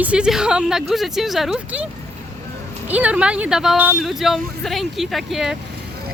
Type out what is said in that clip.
I siedziałam na górze ciężarówki i normalnie dawałam ludziom z ręki takie.